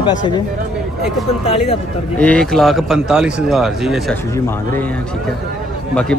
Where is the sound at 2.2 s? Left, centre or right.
Centre.